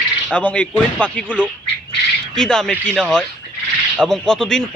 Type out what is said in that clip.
এবং এই কোয়েল পাখিগুলো কি দামে কিনা হয় এবং কতদিন।